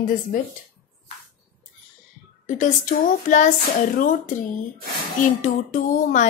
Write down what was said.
This bit. It is 2 plus root 3 into 2